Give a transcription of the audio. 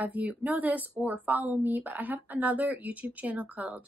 Of you know this or follow me, but I have another YouTube channel called